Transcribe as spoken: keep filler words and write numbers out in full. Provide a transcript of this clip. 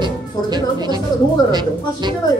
それで何とかしたらどうだなんておかしいじゃない。